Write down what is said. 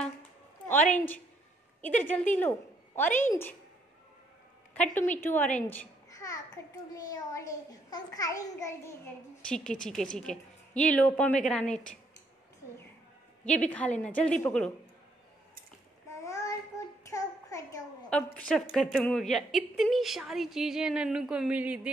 Orange इधर जल्दी लो, orange, Khatu मीठू orange. हाँ खट्टू मीठू ऑरेंज हम खा लेंगे जल्दी जल्दी। ठीक है ठीक है ठीक है। ये लो पोमेग्रेनेट, ये भी खा लेना, जल्दी पकड़ो। अब सब खत्म हो गया। इतनी सारी चीजें नन्नू को मिली।